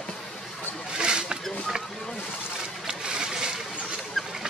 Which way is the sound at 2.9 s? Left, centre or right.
Centre.